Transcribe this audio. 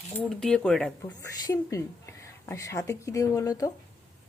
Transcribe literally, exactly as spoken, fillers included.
গুড় দিয়ে করে রাখবো, সিম্পল। আর সাথে কী দেবো বলো তো?